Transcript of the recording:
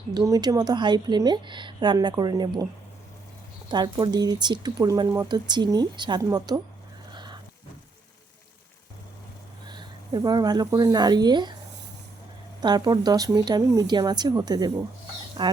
2 মিনিটের মতো হাই ফ্লেমে রান্না করে নেব। তারপর দিয়ে দিচ্ছি একটু পরিমাণ মতো চিনি, স্বাদ মতো। এবার ভালো করে নাড়িয়ে তারপর 10 মিনিট আমি মিডিয়াম আঁচে হতে দেব। আর